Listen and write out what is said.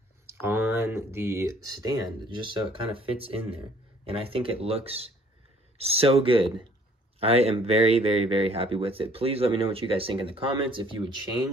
on the stand, just so it kind of fits in there. And I think it looks so good. I am very, very, very happy with it. Please let me know what you guys think in the comments. If you would change